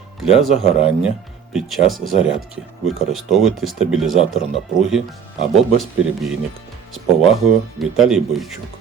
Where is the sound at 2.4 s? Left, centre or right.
Right.